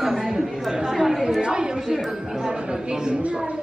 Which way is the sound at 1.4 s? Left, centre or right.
Right.